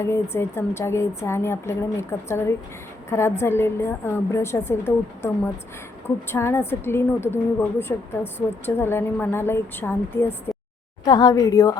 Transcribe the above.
घ्यायचं आहे, चमचा घ्यायचा आहे आणि आपल्याकडे मेकअपचा जरी खराब झालेला ब्रश असेल तर उत्तमच. खूप छान असं क्लीन होतं, तुम्ही बघू शकता, स्वच्छ झालं आणि मनाला एक शांती असते. तर हा व्हिडिओ.